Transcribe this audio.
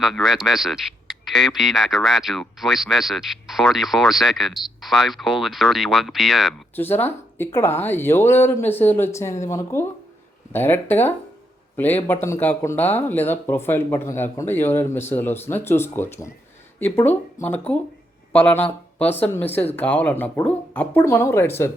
Unread message. KP Nagaraju. Voice message. 44 seconds. 5:31 p.m. చూసారా, ఇక్కడ ఎవరెవరు మెసేజ్లు వచ్చాయనేది మనకు డైరెక్ట్గా ప్లే బటన్ కాకుండా లేదా ప్రొఫైల్ బటన్ కాకుండా ఎవరెవరు మెసేజ్లు వస్తున్నాయో చూసుకోవచ్చు మనం. ఇప్పుడు మనకు పలానా పర్సన్ మెసేజ్ కావాలన్నప్పుడు అప్పుడు మనం రైట్ స్వైప్.